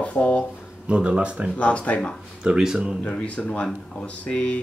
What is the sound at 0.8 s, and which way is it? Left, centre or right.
Speech, right.